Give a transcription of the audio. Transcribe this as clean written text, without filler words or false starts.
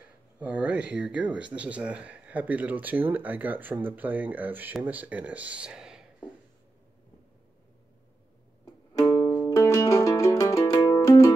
All right, here goes. This is a happy little tune I got from the playing of Seamus Ennis.